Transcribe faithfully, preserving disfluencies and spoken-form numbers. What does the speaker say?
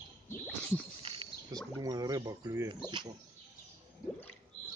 Хтось подумає, риба клює, типу.